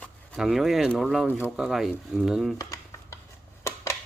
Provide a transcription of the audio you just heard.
당뇨에 놀라운 효과가 있는.